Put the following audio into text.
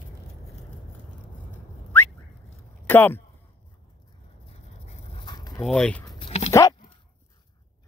Come. Boy. Come.